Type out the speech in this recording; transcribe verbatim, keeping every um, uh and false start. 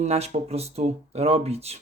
Powinnaś po prostu robić.